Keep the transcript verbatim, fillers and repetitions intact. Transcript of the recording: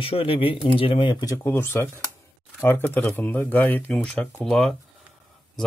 Şöyle bir inceleme yapacak olursak arka tarafında gayet yumuşak, kulağa